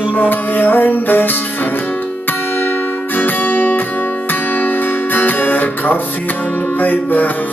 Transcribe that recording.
My own best friend. Get a coffee and a paper.